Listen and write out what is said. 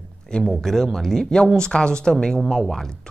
hemograma ali, e em alguns casos também um mau hálito.